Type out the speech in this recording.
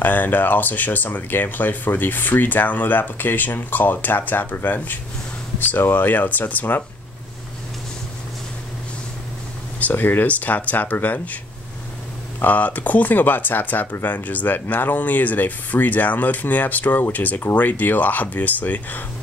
And also show some of the gameplay for the free download application called TapTap Revenge. So yeah, let's start this one up. So here it is, TapTap Revenge. The cool thing about TapTap Revenge is that not only is it a free download from the App Store, which is a great deal, obviously,